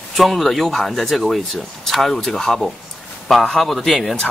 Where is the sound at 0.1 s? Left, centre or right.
Centre.